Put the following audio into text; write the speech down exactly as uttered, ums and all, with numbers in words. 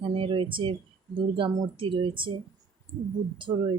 এখানে রয়েছে দুর্গা মূর্তি রয়েছে, বুদ্ধ রয়ে।